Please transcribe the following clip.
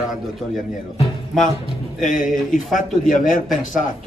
Al dottor Ianniello, ma il fatto di aver pensato